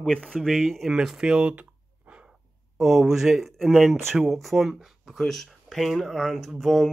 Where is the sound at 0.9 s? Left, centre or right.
Centre.